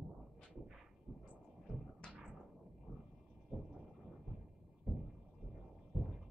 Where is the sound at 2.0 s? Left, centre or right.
Centre.